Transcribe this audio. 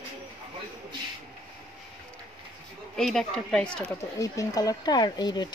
এই ব্যাগটার প্রাইসটা কত? এই পিঙ্ক কালারটা আর এই রেড।